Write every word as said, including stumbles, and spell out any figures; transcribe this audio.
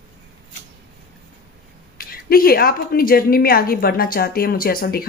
देखिए, आप अपनी जर्नी में आगे बढ़ना चाहते हैं, मुझे ऐसा दिखाई।